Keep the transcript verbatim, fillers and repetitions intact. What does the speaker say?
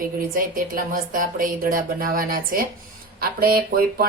પીગળી જાય તેટલા મસ્ત આપણે ઈદડા બનાવવાના છે. આપણે કોઈ પણ.